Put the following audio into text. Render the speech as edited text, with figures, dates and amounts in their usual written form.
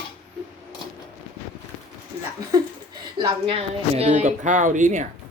หลับ หลับงาน เนี่ยดูกับข้าวดิเนี่ย